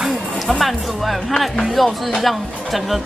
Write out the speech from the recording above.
很满足哎，它的鱼肉是让整个。